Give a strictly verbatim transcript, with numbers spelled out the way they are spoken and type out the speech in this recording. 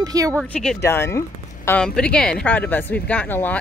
Pier work to get done. Um, but again, proud of us. We've gotten a lot.